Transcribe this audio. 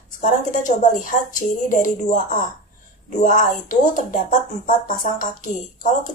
Sekarang kita coba lihat ciri dari 2A. 2A itu terdapat 4 pasang kaki. Kalau